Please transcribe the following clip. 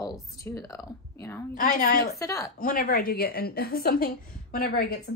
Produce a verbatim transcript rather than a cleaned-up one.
Too, though, you know, you can I know. Mix it up. Whenever I do get in something, whenever I get something.